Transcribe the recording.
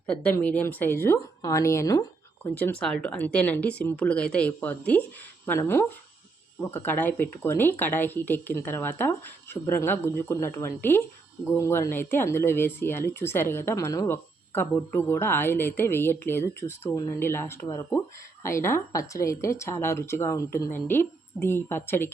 పెద్ద medium size onion, కొంచెం salt, అంతేనండి. సింపుల్గా అయితే అయిపోద్ది. మనము ఒక కడాయి పెట్టుకొని కడాయి హీట్ ఎక్కిన తర్వాత శుభ్రంగా గుంజుకున్నటువంటి గోంగూరను అయితే అందులో వేసేయాలి. చూసారు కదా, మనం ఒక్క బొట్టు కూడా ఆయిల్ అయితే వేయట్లేదు. చూస్తూ ఉండండి లాస్ట్ వరకు. అయినా పచ్చడి అయితే చాలా రుచిగా ఉంటుందండి. ఈ పచ్చడికి.